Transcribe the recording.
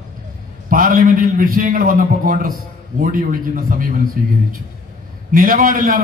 പാർലമെന്റിൽ വിഷയങ്ങൾ വന്നപ്പോൾ കോൺഗ്രസ് ഓടി ഒളിക്കുന്ന സമീപനം സ്വീകരിച്ചു. നിലപാടില്ലാതെ.